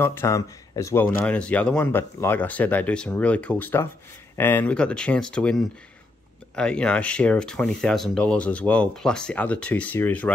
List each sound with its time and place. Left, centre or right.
0.0 s speech: centre